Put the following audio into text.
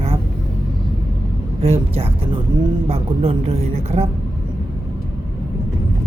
ครับ เริ่มจากถนนบางขุนนนท์เลยนะครับ